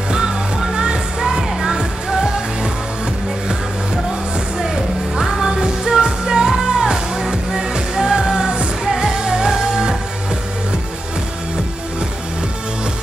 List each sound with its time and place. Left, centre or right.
0.1 s music: centre
4.6 s music: centre